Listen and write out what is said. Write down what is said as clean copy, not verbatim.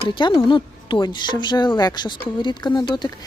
Покриття, ну воно тоньше, вже легша сковорідка на дотик.